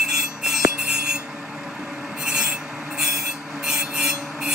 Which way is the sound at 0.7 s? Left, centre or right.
Centre.